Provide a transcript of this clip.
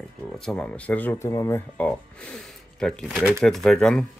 Co mamy? Ser żółty mamy. O, taki grated vegan.